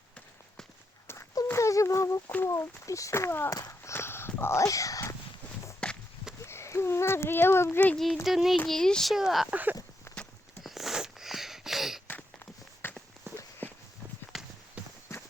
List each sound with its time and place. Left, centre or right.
1.5 s a sound: left
2.8 s speech: left
3.5 s walk: left
4.6 s speech: left
5.8 s walk: centre
6.4 s speech: left
7.9 s speech: centre
9.5 s speech: right
10.6 s a sound: centre
12.8 s walk: left
13.3 s walk: right
13.6 s walk: left
14.3 s walk: centre
14.8 s clip-clop: centre